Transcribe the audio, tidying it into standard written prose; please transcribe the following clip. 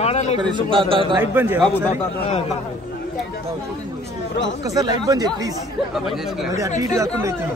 Light బంద్ చేయి ఒక్కసారి, light బంద్ చేయి ప్లీజ్. అది అటు ఇటు కాకుండా అవుతుంది.